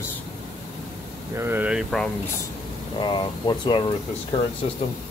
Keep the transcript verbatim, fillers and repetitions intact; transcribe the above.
We haven't had any problems uh, whatsoever with this current system.